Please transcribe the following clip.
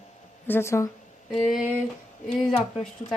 Za co? Zaproś tutaj.